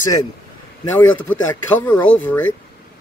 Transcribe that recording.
In. Now we have to put that cover over it.